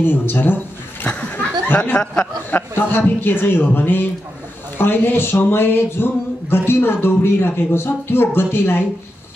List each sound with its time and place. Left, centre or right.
0.0 s speech: left
1.0 s a sound: left
2.5 s speech: left